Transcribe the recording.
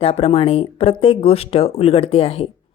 त्याप्रमाणे प्रत्येक गोष्ट उलगडते आहे.